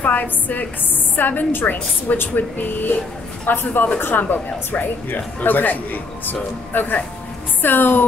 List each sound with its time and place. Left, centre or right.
0.0 s speech: left